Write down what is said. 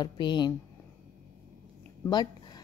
Pain. But